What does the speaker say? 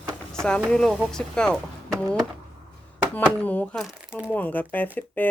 3 ยูโร 69หมู มันหมูค่ะมะม่วงกับ88